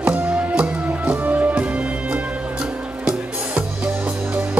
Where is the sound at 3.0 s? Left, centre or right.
Centre.